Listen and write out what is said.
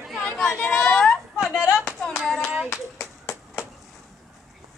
Come on, Netta. Come on, Netta. Go, Netta.